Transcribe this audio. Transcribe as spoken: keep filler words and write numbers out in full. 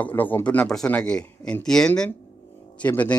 Lo compré una persona que entienden. Siempre tengo.